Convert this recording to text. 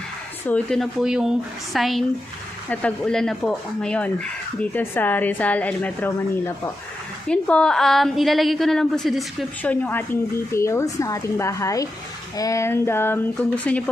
So, ito na po yung sign na tag-ulan na po ngayon dito sa Rizal and Metro Manila po. Yun po, ilalagay ko na lang po sa description yung ating details ng ating bahay. And kung gusto niyo po